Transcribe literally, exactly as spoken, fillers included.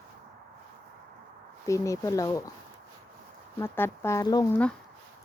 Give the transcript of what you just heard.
ปีนี้เพิ่นเรา มาตัดป่าลงเนาะ